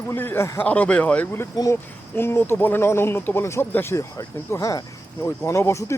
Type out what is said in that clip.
এগুলি আরবে হয়, এগুলি কোনো উন্নত বলেন অনুন্নত বলেন সব দেশেই হয়। কিন্তু হ্যাঁ, ওই ঘনবসতি।